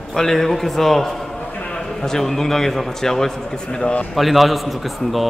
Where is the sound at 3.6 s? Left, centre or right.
Left.